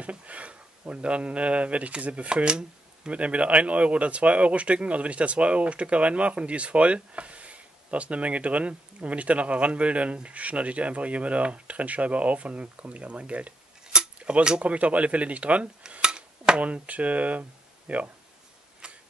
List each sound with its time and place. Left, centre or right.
0.0 s speech: right
3.1 s speech: right
14.3 s speech: centre
14.6 s speech: right
16.0 s stir: right
16.6 s speech: right